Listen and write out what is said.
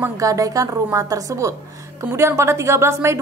Menggadaikan rumah tersebut. Kemudian pada 13 Mei.